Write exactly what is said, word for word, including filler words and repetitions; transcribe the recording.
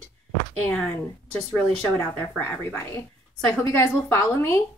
and just really show it out there for everybody. So I hope you guys will follow me.